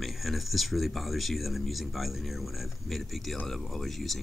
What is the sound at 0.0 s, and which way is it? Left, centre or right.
Speech, centre.